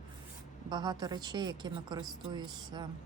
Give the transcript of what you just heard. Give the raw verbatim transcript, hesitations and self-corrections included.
Багато речей, якими користуюся.